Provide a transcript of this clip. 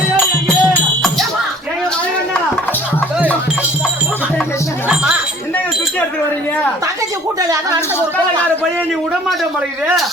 என்னங்க சுத்தி எடுத்து வர்றீங்க? தங்கச்சி கூட்டாளி, அதான் அண்ணன் ஒரு கோவம். பையன் நீ விட மாட்டேன் பழகுது.